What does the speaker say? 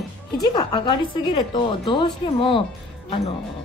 肘が上がりすぎるとどうしても